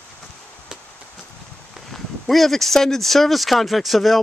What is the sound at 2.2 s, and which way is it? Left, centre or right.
Speech, centre.